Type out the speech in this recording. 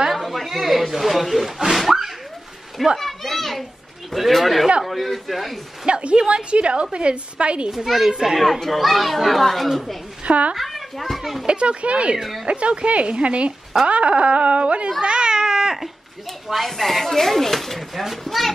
What? Did you already open all yours, Jack? No, he wants you to open his Spideys, is what he said. Anything. Huh? It's okay. It's okay, honey. Oh, what is that? Just fly it back. Here, nature.